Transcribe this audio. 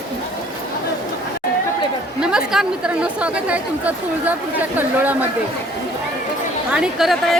नमस्कार मित्रांनो, स्वागत आहे तुमचं तुळजापूरच्या कल्लोळामध्ये आणि करत आहे.